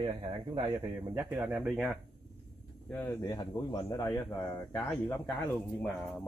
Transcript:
Hẹn xuống đây thì mình dắt cho anh em đi nha. Chứ địa hình của mình ở đây là cá dữ lắm, cá luôn, nhưng mà.